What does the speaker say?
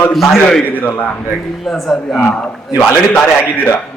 ತಾರೆ ಆಗಿದ್ದೀರಲ್ಲ, ಹಂಗಾಗಿ. ಇಲ್ಲ ಸರ್. ನೀವು ಆಲ್ರೆಡಿ ತಾರೆ ಆಗಿದ್ದೀರಾ.